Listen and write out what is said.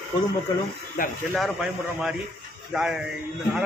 பொதுமக்களும் எல்லாரும் பயன்படுற மாதிரி இந்த.